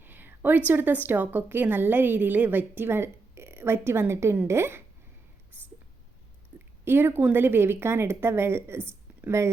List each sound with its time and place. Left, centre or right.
0.0 s a woman's voice: right
6.5 s a sound: centre
6.8 s speech: right